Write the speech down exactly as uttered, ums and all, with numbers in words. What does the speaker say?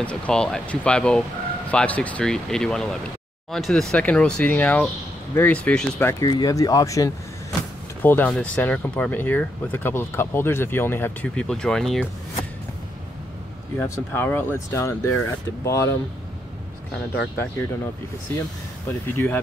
A call at two five oh, five six three, eight one one one. On to the second row seating now. Very spacious back here. You have the option to pull down this center compartment here with a couple of cup holders if you only have two people joining you. You have some power outlets down there at the bottom. It's kinda dark back here, don't know if you can see them, but if you do have